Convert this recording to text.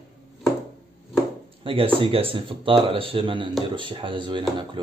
حنا جالسين في الدار، علاش ما نديرو شي حاجة زوينة ناكلو.